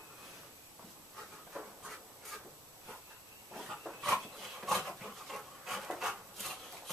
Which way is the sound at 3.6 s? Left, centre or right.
Centre.